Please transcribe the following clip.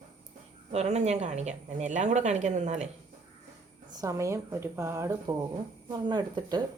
ഒരെണ്ണം ഞാൻ കാണിക്കാം, പിന്നെ എല്ലാം കൂടെ കാണിക്കാൻ നിന്നാലേ സമയം ഒരുപാട് പോകും. ഒരെണ്ണം എടുത്തിട്ട്.